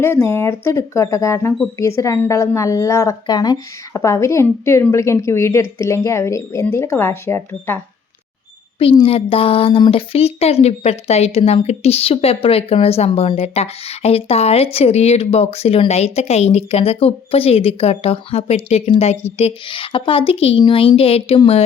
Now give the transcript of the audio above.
നേരത്തെ എടുക്കുക കേട്ടോ, കാരണം കുട്ടീസ് രണ്ടാളും നല്ല ഉറക്കമാണ്. അപ്പോൾ അവർ എണീറ്റ് വരുമ്പോഴേക്കും എനിക്ക് വീഡിയോ എടുത്തില്ലെങ്കിൽ അവർ എന്തെങ്കിലുമൊക്കെ വാശി കാട്ടും കേട്ടോ. പിന്നെ ദാ നമ്മുടെ ഫിൽറ്ററിന്റെ ഇപ്പുറത്തായിട്ട് നമുക്ക് ടിഷ്യൂ പേപ്പർ വെക്കുന്ന ഒരു സംഭവമുണ്ട് കേട്ടോ. അതിൽ താഴെ ചെറിയൊരു ബോക്സിലുണ്ട്. അതിലത്തെ കൈ നിൽക്കണതൊക്കെ ഉപ്പ ചെയ്തിരിക്കുക കേട്ടോ, ആ പെട്ടിയൊക്കെ ഉണ്ടാക്കിയിട്ട്. അപ്പോൾ അത് കഴിഞ്ഞു. അതിന്റെ ഏറ്റവും.